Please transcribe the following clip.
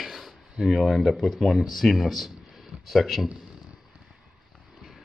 And you'll end up with one seamless section.